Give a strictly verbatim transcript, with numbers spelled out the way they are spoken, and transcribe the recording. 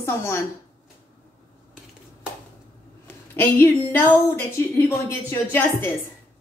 Someone. And you know that you, you're gonna get your justice.